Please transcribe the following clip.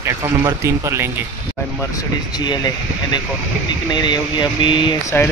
Platform number 3 पर लेंगे। Mercedes GLA, ये देखो दिख नहीं रही होगी अभी साइड।